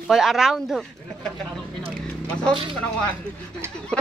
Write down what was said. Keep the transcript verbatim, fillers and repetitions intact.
All around. Mason ko naman.